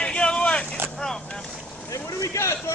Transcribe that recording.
Get out of the way. Get the front, man. Hey, what do we got?